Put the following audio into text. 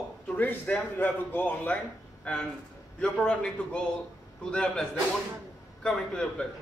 To reach them, you have to go online, and your product need to go to their place. They won't coming to your place.